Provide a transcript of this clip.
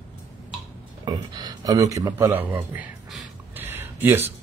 Ah, ok, m ap pale avè w apre. Yes.